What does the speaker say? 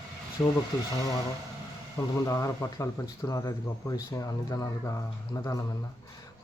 శివభక్తులు సోమవారం కొంతమంది ఆహార పొట్లాలు పంచుతున్నారు. అది గొప్ప విషయం. అన్ని జనాలుగా అన్నదానం విన్నా.